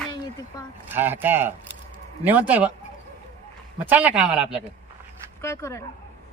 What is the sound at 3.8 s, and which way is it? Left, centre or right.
Speech, centre.